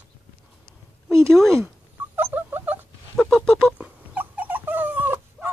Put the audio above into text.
What are you doing? Boop, boop, boop, boop.